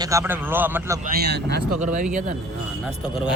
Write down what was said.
એક આપણે મતલબ અહીંયા નાસ્તો કરવા આવી ગયા હતા ને, હા, નાસ્તો કરવા.